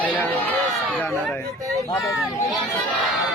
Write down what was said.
जाणार आहे.